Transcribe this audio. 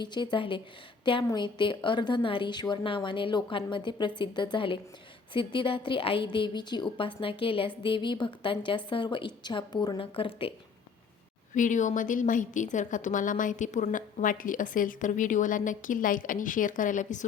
झाले. त्यामुळे ते अर्धनारीश्वर नावाने लोकांमध्ये प्रसिद्ध झाले. सिद्धिदात्री आई देवीची उपासना केल्यास देवी भक्तांच्या सर्व इच्छा पूर्ण करते. व्हिडिओमधील माहिती जर का तुम्हाला माहितीपूर्ण वाटली असेल तर व्हिडिओला नक्की लाईक आणि शेअर करायला विसरू.